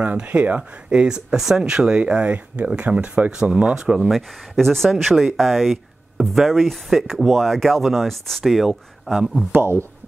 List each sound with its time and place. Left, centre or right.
0.0 s speech: right
0.9 s speech: right
3.3 s speech: right
4.1 s speech: centre
8.5 s speech: centre